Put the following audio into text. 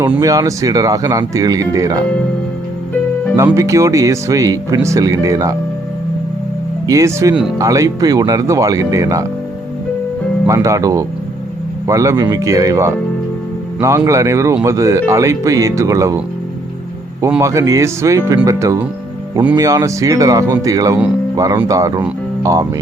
உண்மையான சீடராக நான் திகழ்கின்றேனா? நம்பிக்கையோடு இயேசுவை பின் செல்கின்றேனா? இயேசுவின் அழைப்பை உணர்ந்து வாழ்கின்றேனா? மன்றாடுவோம். வல்லமைமிக்க இறைவா, நாங்கள் அனைவரும் உமது அழைப்பை ஏற்றுக்கொள்ளவும் உம் மகன் இயேசுவை பின்பற்றவும் உண்மையான சீடராகவும் திகழவும் வரம் தாரும். ஆமென்.